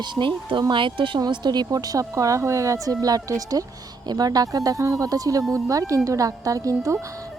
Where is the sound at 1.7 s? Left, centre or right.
Right.